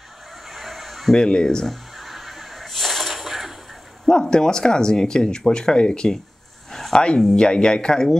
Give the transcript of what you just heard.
Beleza. Ah, tem umas casinhas aqui, a gente pode cair aqui. Ai, ai, ai, caiu.